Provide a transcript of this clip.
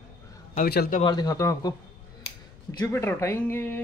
अभी चलते बाहर, दिखाता हूँ आपको। जुपिटर उठाएंगे।